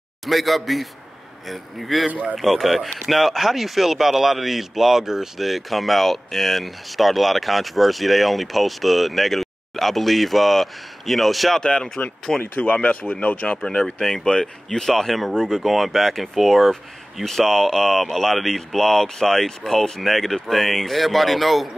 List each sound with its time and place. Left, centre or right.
0.2 s speech: centre
2.0 s speech: right
2.3 s speech: centre
11.6 s speech: centre
12.4 s speech: left
13.6 s speech: centre